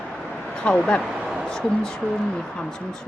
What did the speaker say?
เขาแบบชุ่มๆ มีความชุ่ม